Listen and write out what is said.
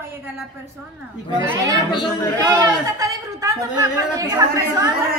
Va a llegar la persona. Y cuando llegue la persona indicada, está disfrutando para cuando llegue la persona.